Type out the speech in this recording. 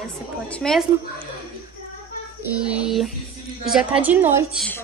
Esse pote mesmo. E já tá de noite.